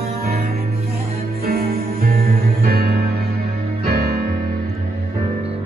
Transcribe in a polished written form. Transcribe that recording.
In heaven.